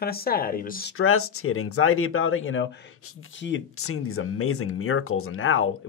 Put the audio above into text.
Kind of sad. He was stressed. He had anxiety about it. You know, he had seen these amazing miracles, and now it